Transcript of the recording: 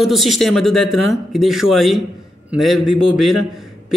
Do sistema do Detran, que deixou aí, né, de bobeira.